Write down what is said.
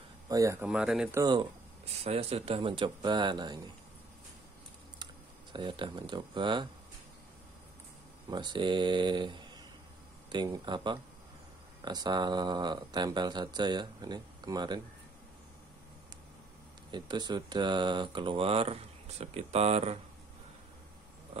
Oh ya, kemarin itu saya sudah mencoba. Nah ini saya sudah mencoba, masih asal tempel saja ya. Ini kemarin itu sudah keluar sekitar.